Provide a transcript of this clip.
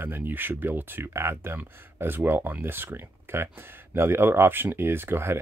And then you should be able to add them as well on this screen. Okay. Now the other option is go ahead